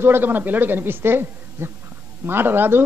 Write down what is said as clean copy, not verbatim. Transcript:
చూడక మన పిల్లడు కనిపిస్తే మాట రాదు.